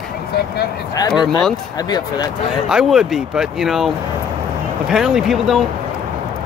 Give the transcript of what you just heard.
Or a month? I'd be up for that diet. I would be, but you know, apparently people don't.